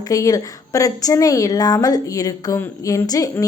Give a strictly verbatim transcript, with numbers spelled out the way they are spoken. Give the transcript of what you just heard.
வாழ்க்கையில் பிரச்சனை இல்லாமல் இருக்கும் என்று.